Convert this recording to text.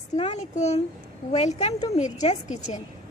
Assalamualaikum, welcome to Mirza's Kitchen.